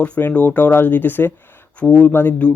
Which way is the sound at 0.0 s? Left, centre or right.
Left.